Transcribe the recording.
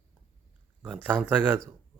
గంతంతా కాదు.